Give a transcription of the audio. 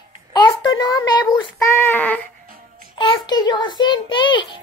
Esto no me gusta. Es que yo sentí.